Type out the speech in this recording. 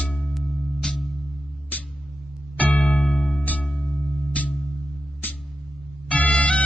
(no speech)